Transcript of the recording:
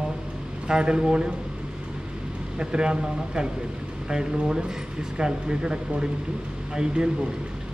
Tidal volume എത്രയാണെന്നാണ് calculate ചെയ്യുന്നത്. Tidal volume is calculated according to ideal body weight.